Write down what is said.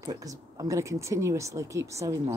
Because I'm going to continuously keep sewing them.